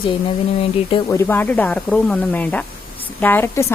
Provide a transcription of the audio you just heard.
ചെയ്യുന്നതിന് വേണ്ടിയിട്ട് ഒരുപാട് ഡാർക്ക് റൂം ഒന്നും വേണ്ട. ഡയറക്റ്റ്.